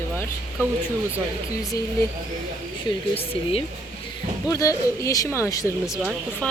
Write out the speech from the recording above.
Var. Kavuçuğumuz var 250. Şöyle göstereyim. Burada yeşim ağaçlarımız var. Bu.